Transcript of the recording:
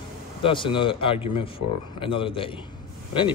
That's another argument for another day. But anyway.